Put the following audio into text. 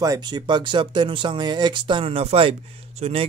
5. So ipagsub tano sangkaya x tano na 5. So